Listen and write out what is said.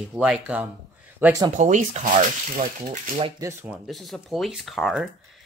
Like some police cars, like this one. This is a police car.